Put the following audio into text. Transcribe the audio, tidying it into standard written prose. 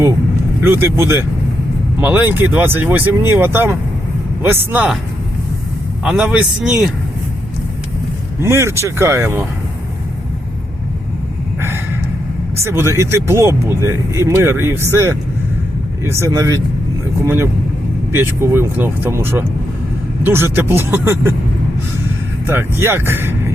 Був. Лютий буде маленький, 28 днів, а там весна. А навесні мир чекаємо. Все буде, і тепло буде, і мир, і все. І все, навіть Куманюк печку вимкнув, тому що дуже тепло. Так, як